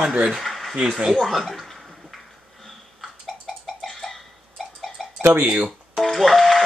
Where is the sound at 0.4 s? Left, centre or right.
Centre.